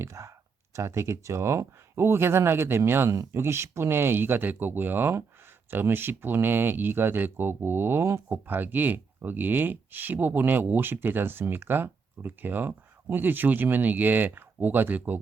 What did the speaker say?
자, 되겠죠. 요거 계산하게 되면 여기 10분의 2가 될 거고요. 자, 그러면 10분의 2가 될 거고 곱하기 여기 15분의 50 되지 않습니까? 이렇게요. 그럼 이게 지워지면 이게 5가 될 거고.